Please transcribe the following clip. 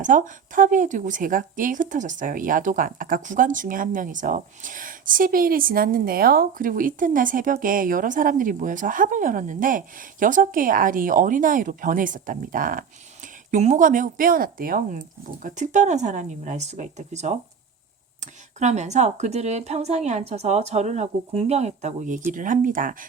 탑 위에 두고 제각기 흩어졌어요. 이 아도간, 아까 구관 중에 한 명이죠. 12일이 지났는데요. 그리고 이튿날 새벽에 여러 사람들이 모여서 합을 열었는데 6개의 알이 어린아이로 변해 있었답니다. 용모가 매우 빼어났대요. 뭔가 특별한 사람임을 알 수가 있다. 그죠? 그러면서 그들은 평상에 앉혀서 절을 하고 공경했다고 얘기를 합니다.